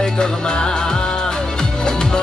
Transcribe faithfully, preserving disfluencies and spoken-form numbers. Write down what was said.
כל.